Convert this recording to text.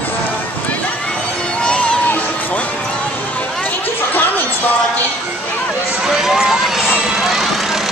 Thank you for coming, Sparky.